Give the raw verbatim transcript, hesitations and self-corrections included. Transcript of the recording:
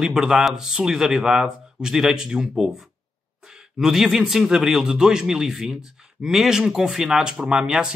Liberdade, solidariedade, os direitos de um povo. No dia vinte e cinco de abril de dois mil e vinte, mesmo confinados por uma ameaça